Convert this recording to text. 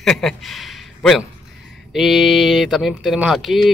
Bueno, y también tenemos aquí